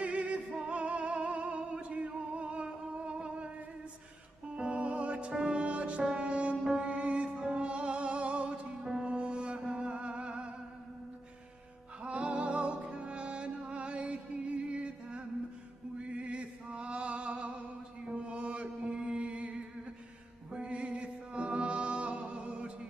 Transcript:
Without your eyes, or touch them without your hand? How can I hear them without your ear, without